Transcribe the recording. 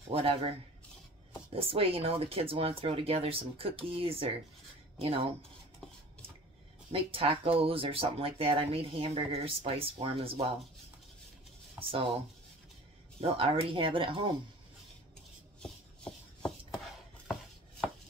Whatever. This way, you know, the kids want to throw together some cookies or, you know, make tacos or something like that. I made hamburger spice for them as well. So they'll already have it at home.